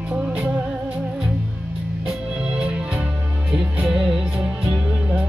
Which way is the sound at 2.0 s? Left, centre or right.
Centre.